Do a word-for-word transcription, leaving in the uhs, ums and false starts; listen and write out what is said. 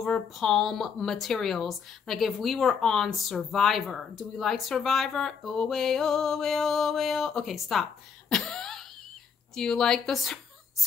Palm materials. Like if we were on Survivor. Do we like Survivor? Oh, way, oh, way, oh, way, oh. Okay, stop. Do you like the